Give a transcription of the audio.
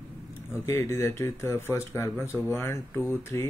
Okay, it is actually the first carbon. So 1 2 3.